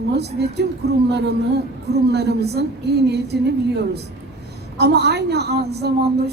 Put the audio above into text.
Ve tüm kurumlarımızın iyi niyetini biliyoruz. Ama aynı zamanda.